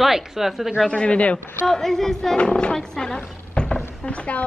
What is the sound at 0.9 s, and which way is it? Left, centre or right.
Speech, left.